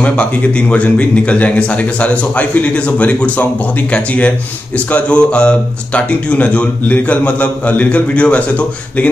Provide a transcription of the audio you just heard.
में बाकी के 3 वर्जन भी निकल जाएंगे सारे के सारे। So I feel it is a very good song, बहुत ही कैची है। इसका जो स्टार्टिंग ट्यून है, जो लिरिकल, मतलब लिरिकल वीडियो वैसे तो, लेकिन।